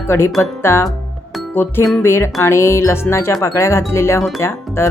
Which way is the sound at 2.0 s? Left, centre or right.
Left.